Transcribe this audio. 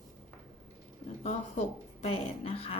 แล้วก็ 68 นะคะ